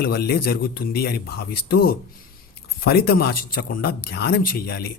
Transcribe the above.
వల్లే జరుగుతుంది అని భావిస్తూ ఫలితం ఆశించకుండా ధ్యానం చెయ్యాలి.